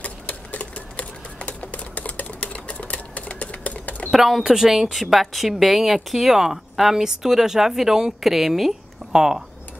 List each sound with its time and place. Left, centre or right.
0.0 s sewing machine: left
4.1 s a woman's voice: centre